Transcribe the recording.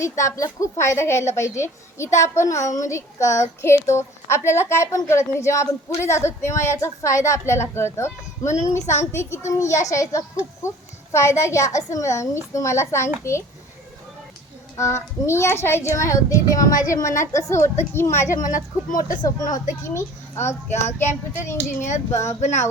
इथं आपला खूप फायदा घ्यायला पाहिजे. इथं आपण म्हणजे खेळतो, आपल्याला काय पण कळत नाही. जेव्हा आपण पुढे जातो तेव्हा याचा फायदा आपल्याला कळतो. म्हणून मी सांगते की तुम्ही या शाळेचा खूप खूप फायदा घ्या असं मी तुम्हाला सांगते. मी या शाळेत जेव्हा होते तेव्हा माझ्या मनात असं होतं की माझ्या मनात खूप मोठं स्वप्न होतं की मी कॅम्प्युटर इंजिनियर बनावं.